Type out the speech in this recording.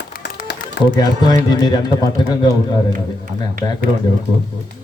Okay, అర్థమైంది మీరు ఎంత బద్ధకంగా ఉన్నారనేది. అన్న బ్యాక్గ్రౌండ్ ఎవరికి.